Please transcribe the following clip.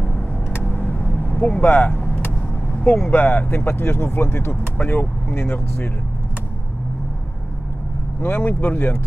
Pumba! Pumba! Tem patilhas no volante e tudo. Olha o menino a reduzir. Não é muito barulhento.